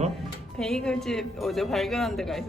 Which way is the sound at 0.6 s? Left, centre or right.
Centre.